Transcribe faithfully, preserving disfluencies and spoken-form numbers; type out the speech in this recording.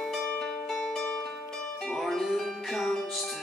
Morning comes.